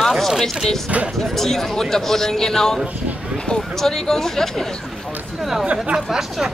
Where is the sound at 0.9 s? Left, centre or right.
Right.